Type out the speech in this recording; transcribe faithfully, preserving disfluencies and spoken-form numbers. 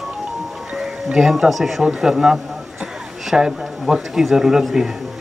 गहनता से शोध करना शायद वक्त की ज़रूरत भी है।